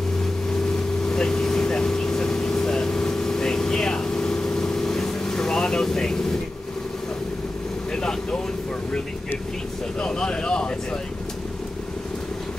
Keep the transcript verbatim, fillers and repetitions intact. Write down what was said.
Like, you see that pizza pizza thing. Yeah. It's a Toronto thing. They're not known for really good pizza though. No, not at all. It's like.